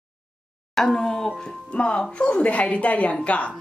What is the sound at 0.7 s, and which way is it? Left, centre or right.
Speech, centre.